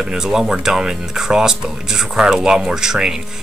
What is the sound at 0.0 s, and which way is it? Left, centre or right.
Speech, centre.